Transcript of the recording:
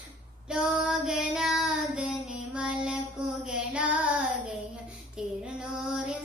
ലോകനാഥനെ മലക്കുകളാകെയും തിരുനൂറിൻ.